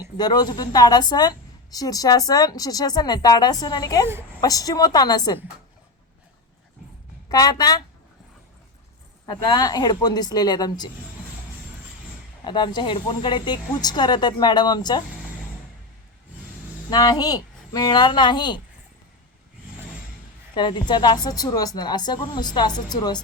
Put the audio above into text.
दररोज उठून ताडासन, शीर्षासन, शीर्षासन नाही, ताडासन आणि काय पश्चिमोत्तानासन. काय आता आता हेडफोन दिसलेले आहेत आमचे. आता आमच्या हेडफोनकडे ते कूच करत आहेत मॅडम आमच्या. नाही मिळणार नाही. तर तिचं आता असंच सुरू असणार, असं करून नुसतं असंच सुरू असणार.